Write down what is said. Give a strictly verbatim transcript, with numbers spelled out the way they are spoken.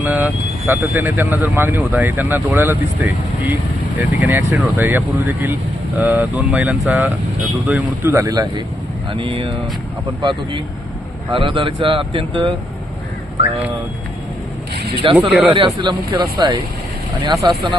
सातत्याने त्यांना जर मागणी होत आहे, त्यांना डोळ्याला दिसते की या ठिकाणी ॲक्सिडेंट होत आहे. यापूर्वी देखील अ, दोन महिलांचा दुर्दैवी मृत्यू झालेला आहे आणि अ, आपण पाहतो की हा रहदारीचा अत्यंत अ, म्हणजे जास्त रहदारी मुख्य रस्ता. असलेला मुख्य रस्ता आहे आणि असं असताना.